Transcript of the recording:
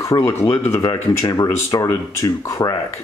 Acrylic lid to the vacuum chamber has started to crack.